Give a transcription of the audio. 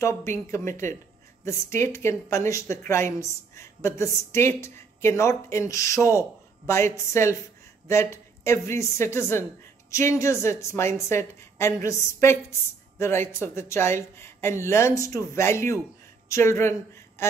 Stop being committed. The state can punish the crimes, but the state cannot ensure by itself that every citizen changes its mindset and respects the rights of the child and learns to value children.